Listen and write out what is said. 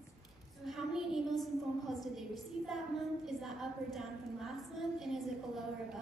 So how many emails and phone calls did they receive that month? Is that up or down from last month? And is it below or above?